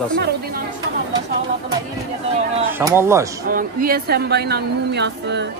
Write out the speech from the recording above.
Smorodinani shamollash oladilar, Shamollash. Uyasanbayning mumiyasi.